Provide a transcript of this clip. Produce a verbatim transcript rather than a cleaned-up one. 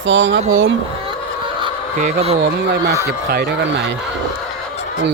ฟองครับผม โอเคครับผมไว้มาเก็บไข่ด้วยกันใหม่